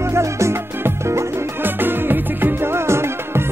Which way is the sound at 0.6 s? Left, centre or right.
Right.